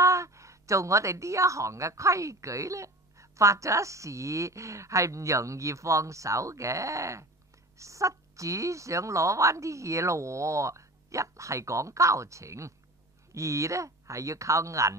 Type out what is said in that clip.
做我哋呢一行嘅規矩呢，發咗一時係唔容易放手嘅。失主想攞翻啲嘢咯，一係講交情，二呢係要靠銀。